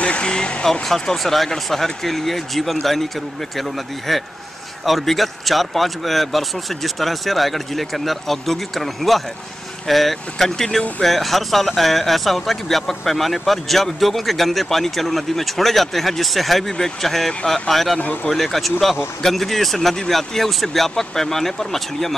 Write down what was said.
की और ख़ासतौर से रायगढ़ शहर के लिए जीवनदायिनी के रूप में केलो नदी है। और विगत 4-5 वर्षों से जिस तरह से रायगढ़ जिले के अंदर औद्योगिकरण हुआ है, कंटिन्यू हर साल ऐसा होता है कि व्यापक पैमाने पर जब उद्योगों के गंदे पानी केलो नदी में छोड़े जाते हैं, जिससे हैवी वेट चाहे आयरन हो, कोयले का चूरा हो, गंदगी इस नदी में आती है, उससे व्यापक पैमाने पर मछलियाँ।